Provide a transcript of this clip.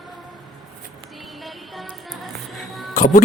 కబుర్లు.